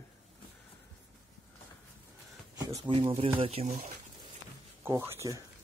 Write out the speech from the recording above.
Сейчас будем обрезать ему когти.